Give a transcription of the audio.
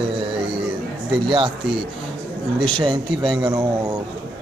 Degli atti indecenti vengano